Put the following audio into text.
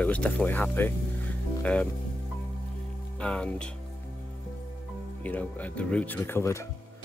It was definitely happy, and you know, the roots recovered.